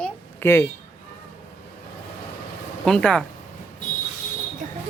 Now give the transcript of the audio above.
কে? কোনটা?